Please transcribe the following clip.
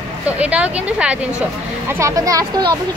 তো এটাও কিন্তু 350। আচ্ছা, আপনাদের আসতে হলে অবশ্যই।